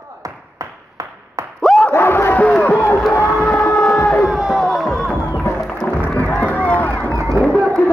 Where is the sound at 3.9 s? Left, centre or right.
Left.